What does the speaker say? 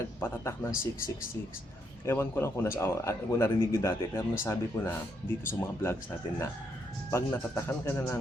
Nagpatatak ng 666. Ewan ko lang kung narinig niyo dati, pero nasabi ko na dito sa mga vlogs natin na pag natatakan ka na ng